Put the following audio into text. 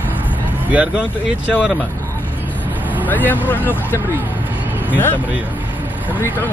We are going to eat shawarma. بعدين بنروح ناكل تمرية. مين تمرية؟ تمرية عمر.